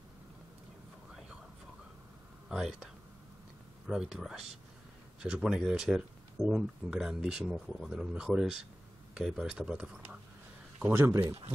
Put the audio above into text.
Enfoca, hijo, enfoca. Ahí está. Gravity Rush. Se supone que debe ser un grandísimo juego, de los mejores que hay para esta plataforma. Como siempre,